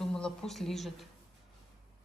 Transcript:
Думала, пусть лежит.